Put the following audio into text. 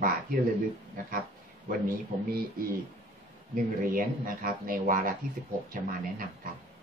บาทที่ระลึกนะครับ วันนี้ผมมีอีก หนึ่งเหรียญนะครับ ในวาระที่ 16 จะมาแนะนำกัน